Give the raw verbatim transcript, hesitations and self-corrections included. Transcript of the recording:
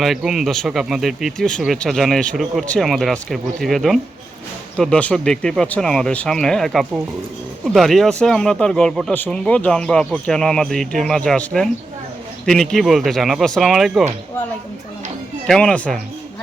আলাইকুম দর্শক, আপনাদের প্রীতি ও শুভেচ্ছা জানিয়ে শুরু করছি আমাদের আজকের প্রতিবেদন। তো দর্শক, দেখতেই পাচ্ছেন আমাদের সামনে এক আপু দাঁড়িয়ে আছে। আমরা তার গল্পটা শুনবো, জানবো আপু কেন আমাদের ইউটিউবের মাঝে আসলেন, তিনি কি বলতে চান। আপু, আসসালামু আলাইকুম। ওয়ালাইকুম সালাম। কেমন আছেন?